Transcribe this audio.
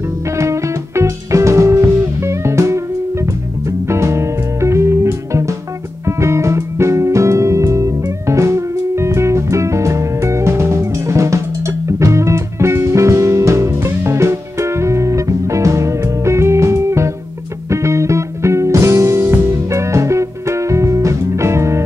(no speech)